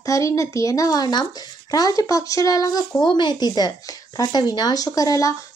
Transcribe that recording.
අත්හරින්න තියෙනවා නම් රාජපක්ෂලා ළඟ කොහොම ඇතිද? රට විනාශ කරලා.